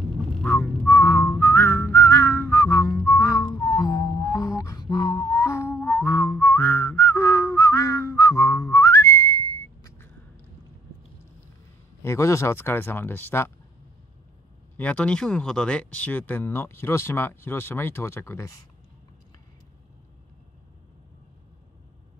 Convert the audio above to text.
ご乗車お疲れ様でした。あと2分ほどで終点の広島に到着です。